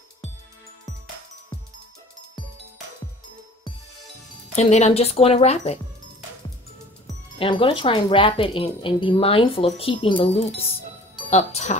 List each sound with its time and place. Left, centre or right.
4.6 s speech: left
7.3 s speech: left